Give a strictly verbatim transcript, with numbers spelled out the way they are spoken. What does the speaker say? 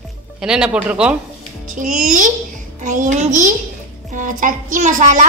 என்னென்ன போட்டிருக்கோம்? சில்லி, இஞ்சி, சக்தி மசாலா.